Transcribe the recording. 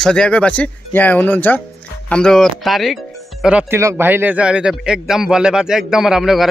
सदियाकै बासी यहाँ हुनुहुन्छ। हाम्रो तारिक र तिलक भाइले चाहिँ अहिले चाहिँ एकदम बल्लेबाज एकदम राम्रो गरेर।